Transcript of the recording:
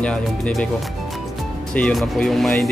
Niya yung binili ko. Kasi yun lang po yung may.